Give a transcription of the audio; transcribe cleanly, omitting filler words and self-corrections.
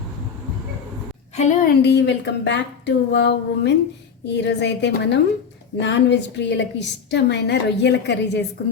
Hello అండి, welcome back to Wow Women. ఈరోజు అయితే మనం నాన్ వెజ్ ప్రియులకు ఇష్టమైన రొయ్యల కర్రీ చేసుకుందాం.